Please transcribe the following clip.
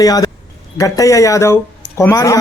Gattaiah Yadav, Kumar.